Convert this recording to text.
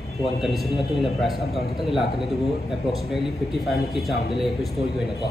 ꯐꯣꯟ ꯀꯟꯗꯤꯁꯟꯒꯤ ꯃꯇꯨꯡ ꯏꯟꯅ price up down ꯈꯤꯇꯪ ꯂꯥꯛꯀꯅꯤ, ꯑꯗꯨꯕꯨ ꯑꯦꯄ꯭ꯔꯣꯛꯁꯤꯃꯦꯠꯂꯤ 55 ꯃꯨꯛꯀꯤ ꯆꯥꯡꯗ ꯂꯩ ꯑꯩꯈꯣꯏ ꯁ꯭ꯇꯣꯔꯒꯤ ꯑꯣꯏꯅꯀꯣ꯫